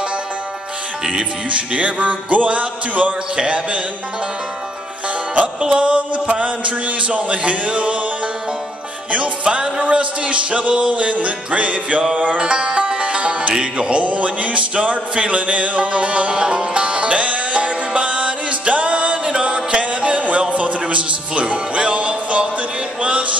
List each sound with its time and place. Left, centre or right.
1.5 s music: right
5.7 s music: right
9.1 s music: right
12.4 s music: right
19.2 s music: right
20.2 s a sound: right
20.8 s music: right